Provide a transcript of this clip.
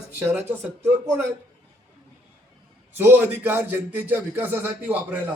शहराच्या सत्तेवर कोण आहेत? जो अधिकार जनतेच्या विकासासाठी वापरायला.